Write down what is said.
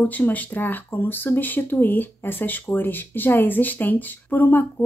Vou te mostrar como substituir essas cores já existentes por uma cor.